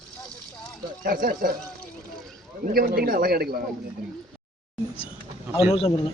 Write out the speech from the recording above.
Sir sir sir, இங்க வந்தீங்கன்னா அழகா எடுக்கலாம்.